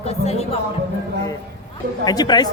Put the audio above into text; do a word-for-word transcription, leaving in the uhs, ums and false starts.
कसंही वापरा. यांची प्राइस?